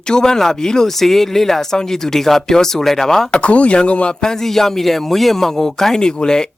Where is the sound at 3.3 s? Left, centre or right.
Left.